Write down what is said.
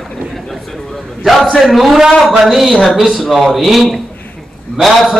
जब से नूरा बनी है मिस नौरीन, महफिल।